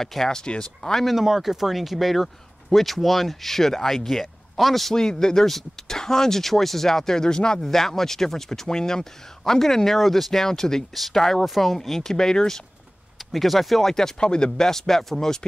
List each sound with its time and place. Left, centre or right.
0.0 s speech: centre
1.0 s speech: centre
4.9 s speech: centre
13.3 s speech: centre
14.2 s speech: left